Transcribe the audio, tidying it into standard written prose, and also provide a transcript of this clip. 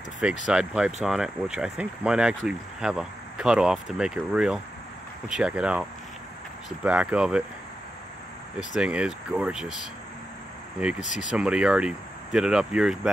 The fake side pipes on it, which I think might actually have a cutoff to make it real. We'll check it out. It's the back of it. This thing is gorgeous. You can see somebody already did it up years back.